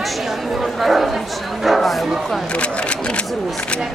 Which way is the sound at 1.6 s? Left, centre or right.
Centre.